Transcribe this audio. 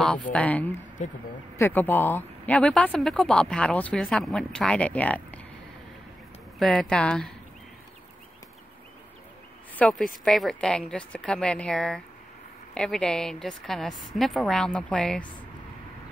Golf thing. Pickleball. Pickleball. Yeah, we bought some pickleball paddles. We just haven't went and tried it yet. But Sophie's favorite thing, just to come in here every day and just kind of sniff around the place.